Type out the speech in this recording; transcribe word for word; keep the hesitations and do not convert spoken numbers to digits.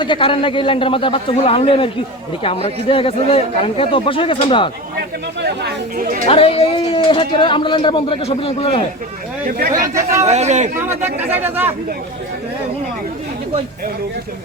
Current লাগে এই লাইনটার মধ্যে বাচ্চাগুলো আনলে আর কি, এটা কি আমরা কি দেখা গেছে যে কারেন্ট তো অভ্যাস হয়ে গেছে আমরা। আরে এই এই হ্যাঁ, আমরা লাইনটা বন্ধ রেখে সব লাইন খুলে রাখে।